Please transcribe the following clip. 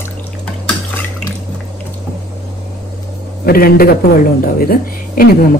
ഒരു 2 കപ്പ് വെള്ളം ഉണ്ടാവും ഇത്. ഇനി ഇത് നമുക്ക്